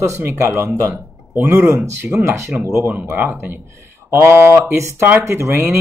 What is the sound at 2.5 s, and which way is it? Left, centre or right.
Speech, right.